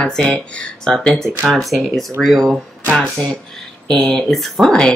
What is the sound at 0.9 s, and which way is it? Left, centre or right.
A woman's voice, centre.